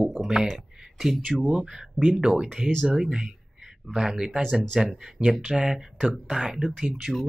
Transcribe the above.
Của mẹ, Thiên Chúa biến đổi thế giới này và người ta dần dần nhận ra thực tại nước Thiên Chúa.